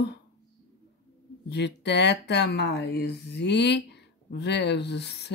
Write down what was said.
De θ mais i vezes.